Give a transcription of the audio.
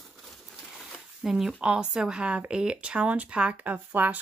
Then you also have a challenge pack of flash